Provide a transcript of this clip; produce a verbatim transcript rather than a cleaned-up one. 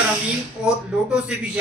रमीम और लोटो से भी।